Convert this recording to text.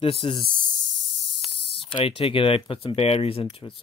This is, if I take it, I put some batteries into it.